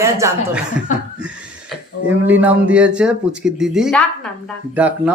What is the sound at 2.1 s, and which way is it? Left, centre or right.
Speech, centre.